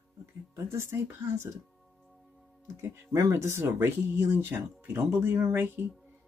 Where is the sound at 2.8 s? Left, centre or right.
Right.